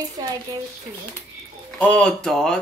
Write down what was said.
So I gave it to you. Oh, duh.